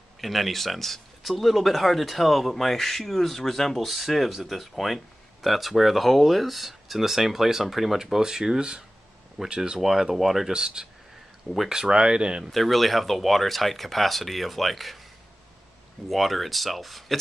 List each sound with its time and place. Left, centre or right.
0.2 s speech: centre
8.2 s speech: right
9.4 s speech: centre
10.5 s speech: right
11.5 s speech: centre
11.9 s speech: right
12.4 s speech: centre
16.1 s speech: centre